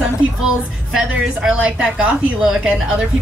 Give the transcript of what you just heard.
Some people's feathers are like that gothy look, and other people.